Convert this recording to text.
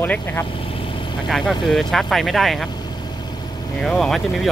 เล็กนะครับ อาการก็คือชาร์จไฟไม่ได้ครับ นี่ก็หวังว่าจะมีประโยชน์